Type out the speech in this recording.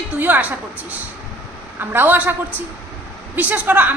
তুইও আশা করছিস, আমরাও আশা করছি। বিশ্বাস করো।